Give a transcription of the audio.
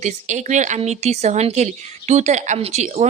एक वेळ आम्ही ती सहन केली. तू तर आमची.